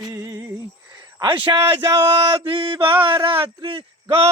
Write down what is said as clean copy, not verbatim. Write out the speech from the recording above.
আসা যাওয়া দিবারাত্রি।